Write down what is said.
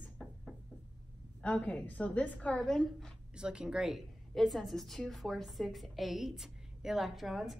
Okay, so this carbon is looking great. It senses 2, 4, 6, 8 electrons.